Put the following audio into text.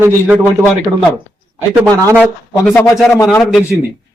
చేసినటువంటి వారు ఇక్కడ ఉన్నారు. అయితే మా నాన్న కొంత సమాచారం మా నాన్నకు తెలిసింది.